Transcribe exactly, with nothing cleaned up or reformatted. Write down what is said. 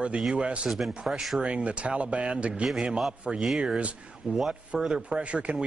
The U S has been pressuring the Taliban to give him up for years. What further pressure can we